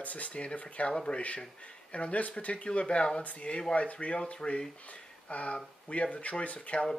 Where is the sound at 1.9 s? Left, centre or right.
Left.